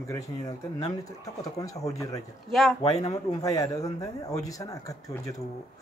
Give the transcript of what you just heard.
Immigireeshinii ilaaltan namni tokko tokkoon isaa hojiirra jira. Waa'ee nama dhuunfaa yaada osoo hin taane hojii sana akkatti hojjetu.